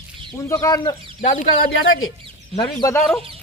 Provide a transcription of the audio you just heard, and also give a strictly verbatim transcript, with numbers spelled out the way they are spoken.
ઊંચો કાર દાદુ કાર બેઠા કે નવી બજારો.